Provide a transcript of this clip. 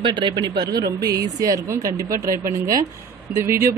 Try பண்ணி பாருங்கள், ரொம்ப ஈஸியாக இருக்கும். கண்டிப்பாக ட்ரை பண்ணுங்கள். இந்த வீடியோ.